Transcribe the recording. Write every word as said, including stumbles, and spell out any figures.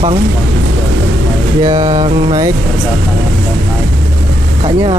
Yang naik kayaknya.